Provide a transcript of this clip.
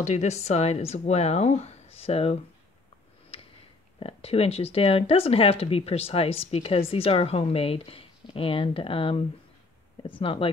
I'll do this side as well. So about 2 inches down. It doesn't have to be precise because these are homemade, and it's not like